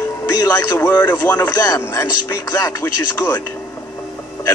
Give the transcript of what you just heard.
Be like the word of one of them, and speak that which is good.